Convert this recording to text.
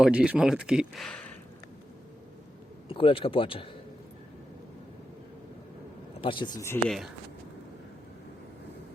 Chodzisz, malutki. Kuleczka płacze. A patrzcie, co tu się dzieje.